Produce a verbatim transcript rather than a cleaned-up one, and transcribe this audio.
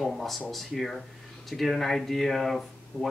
Muscles here to get an idea of what.